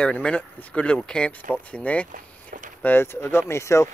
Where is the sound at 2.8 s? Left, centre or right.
Left.